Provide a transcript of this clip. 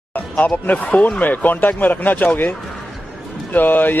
आप अपने फ़ोन में कॉन्टैक्ट में रखना चाहोगे।